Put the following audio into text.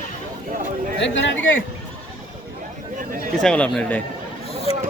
কি ছাগল আপনার এটা?